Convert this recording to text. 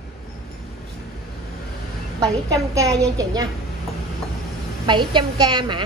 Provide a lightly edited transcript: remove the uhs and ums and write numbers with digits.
700k nha chị nha. 700k mã.